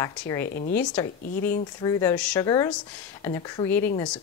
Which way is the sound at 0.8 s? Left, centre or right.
Centre.